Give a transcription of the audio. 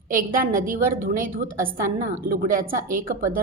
एकदा नदीवर धुणे धूत असताना लुगड्याचा एक पदर.